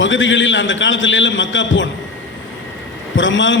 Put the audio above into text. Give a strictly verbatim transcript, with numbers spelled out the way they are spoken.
பகுதிகளில் அந்த காலத்துல எல்லாம் மக்கா போன் பிரமாதம்.